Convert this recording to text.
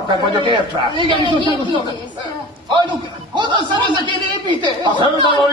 Meg vagyok értve. Igen, biztonságos urak. Hajduk, honnan szerezek én építészt? A föld alól.